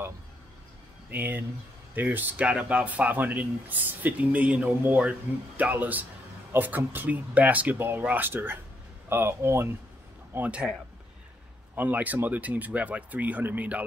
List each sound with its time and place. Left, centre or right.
1.1 s speech: right
11.7 s speech: right